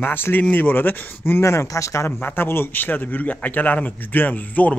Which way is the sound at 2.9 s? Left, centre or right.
Left.